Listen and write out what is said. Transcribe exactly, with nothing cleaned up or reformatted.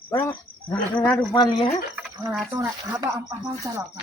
બરાબર. રાતો રાત ઉપર લઈએ હે. હા, રાતો રાત. હા, બા, આમ, આમ, ચાલો.